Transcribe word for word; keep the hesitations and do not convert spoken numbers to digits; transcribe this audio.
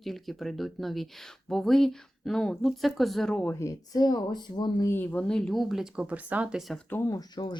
Тільки прийдуть нові. Бо ви, ну, ну це козероги, це ось вони, вони люблять коперсатися в тому, що вже.